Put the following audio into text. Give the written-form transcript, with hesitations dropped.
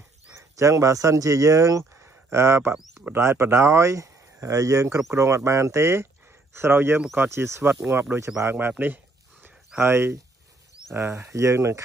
អញ្ចឹងបើសិនជាយើងបដែតបដោយយើងគ្រប់គ្រងអត់បានទេស្រូវយើងប្រកាសជាស្វិតងាប់ដូចចំបើងបែបនេះហើយយើងនឹង។